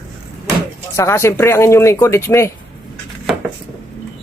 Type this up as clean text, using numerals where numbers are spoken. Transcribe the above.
Saka siyempre ang inyong lingkod, it's me.